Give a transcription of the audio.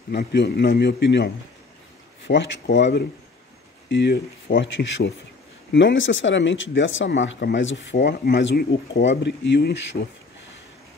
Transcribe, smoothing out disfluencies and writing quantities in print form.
Na minha opinião. Forte cobre e forte enxofre. Não necessariamente dessa marca, mas o cobre e o enxofre.